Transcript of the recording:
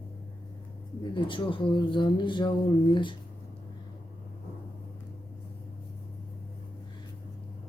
Bir de çok uzanınca olmuyor.